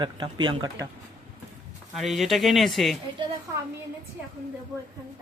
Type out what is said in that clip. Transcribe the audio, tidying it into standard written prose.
একটা প্রিয়াঙ্কারটা। আর এই যেটা কে এনেছে? এটা দেখো আমি এনেছি, এখন দেবো এখানটা।